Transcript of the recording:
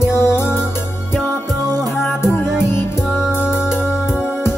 Nhớ cho câu hát ngây thơ.